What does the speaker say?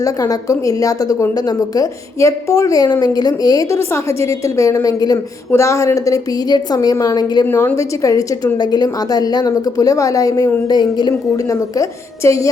കണക്കും ഇല്ലാത്തത് കൊണ്ട് നമുക്ക് എപ്പോൾ വേണമെങ്കിലും ഏതൊരു സാഹചര്യത്തിൽ വേണമെങ്കിലും, ഉദാഹരണത്തിന് പീരിയഡ് സമയമാണെങ്കിലും നോൺ വെജ് കഴിച്ചിട്ടുണ്ടെങ്കിലും അതല്ല നമുക്ക് പുലവാലായ്മയുണ്ട് എങ്കിലും കൂടി നമുക്ക് ചെയ്യാം.